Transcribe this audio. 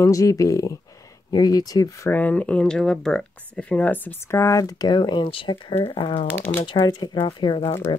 Angie B, your YouTube friend, Angela Brooks. If you're not subscribed, go and check her out. I'm going to try to take it off here without ripping.